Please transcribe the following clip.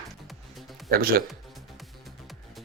Także.